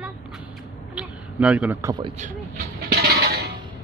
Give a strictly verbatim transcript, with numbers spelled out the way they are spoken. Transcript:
Now you're gonna cover it.